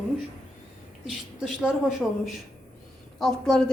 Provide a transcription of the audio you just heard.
Olmuş. Dışları hoş olmuş. Altları.